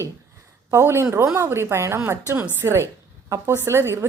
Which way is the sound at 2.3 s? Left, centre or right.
Right.